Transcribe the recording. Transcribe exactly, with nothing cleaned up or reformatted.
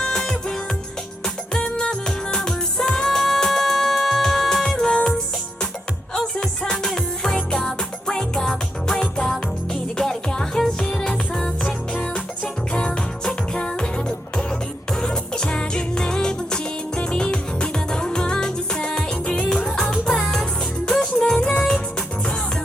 내 맘은 no more silence. 온 세상은 Wake up, wake up, wake up. 기지개를 켜. 현실에서 check out, check out, check out. 작은 내 방 침대 밑 밀어놓은 먼지 쌓인 dream. Unbox 눈부신 night.